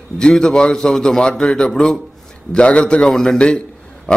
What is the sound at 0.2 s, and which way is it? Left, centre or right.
A man's voice, centre.